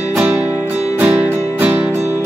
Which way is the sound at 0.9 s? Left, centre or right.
Right.